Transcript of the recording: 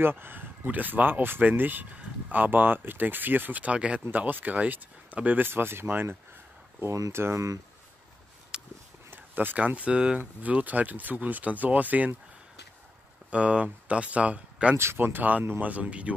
Gut, es war aufwendig, aber ich denke, 4, 5 Tage hätten da ausgereicht. Aber ihr wisst, was ich meine. Und das Ganze wird halt in Zukunft dann so aussehen, dass da ganz spontan nur mal so ein Video